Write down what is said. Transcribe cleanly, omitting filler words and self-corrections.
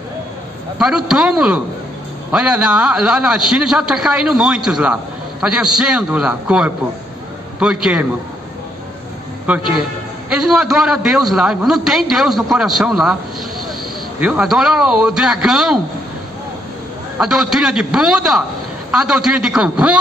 Para o túmulo. Olha, lá na China já está caindo muitos lá. Está descendo lá, corpo. Por quê, irmão? Porque eles não adoram a Deus lá, irmão. Não tem Deus no coração lá. Viu? Adoram o dragão, a doutrina de Buda, a doutrina de Confúcio.